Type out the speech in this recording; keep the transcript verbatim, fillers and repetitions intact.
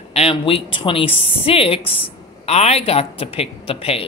And week twenty-six, I got to pick the page.